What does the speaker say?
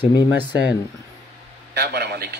すみません。 Bana.